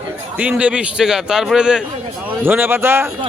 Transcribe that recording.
তিনটে 20 টাকা। তারপরে যে ধনে পাতা?